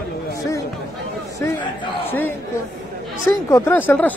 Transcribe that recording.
5, 5, 5, 5, 3 el resultado.